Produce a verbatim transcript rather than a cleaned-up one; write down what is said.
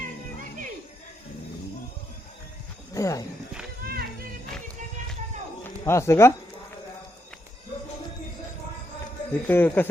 असं का? इथं कसं?